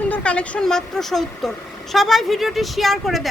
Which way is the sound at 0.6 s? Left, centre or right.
Centre.